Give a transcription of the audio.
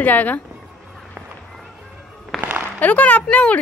जाएगा। रुको ना, अपने उड़।